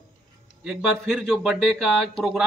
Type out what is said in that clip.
एक बार फिर जो बर्थडे का प्रोग्राम।